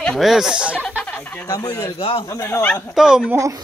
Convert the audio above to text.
¿Ves? Está muy delgado. Tomo.